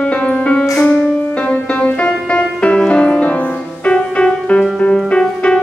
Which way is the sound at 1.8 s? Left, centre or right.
Centre.